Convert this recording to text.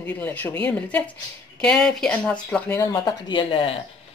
ندير العشوبيه من التحت، كافيه انها تطلق لينا المذاق ديال.